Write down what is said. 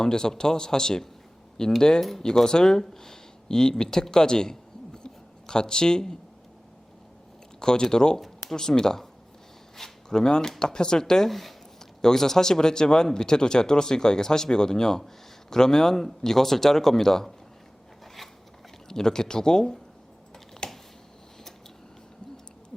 가운데서부터 40인데 이것을 이 밑에까지 같이 그어지도록 뚫습니다. 그러면 딱 폈을 때 여기서 40을 했지만 밑에도 제가 뚫었으니까 이게 40이거든요. 그러면 이것을 자를 겁니다. 이렇게 두고.